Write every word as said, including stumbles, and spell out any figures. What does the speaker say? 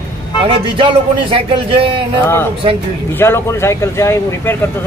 અને બીજા લોકોની સાયકલ છે એને પણ નુકસાન થયું છે. બીજા લોકોની સાયકલ છે, આ હું રિપેર કરતો હતો.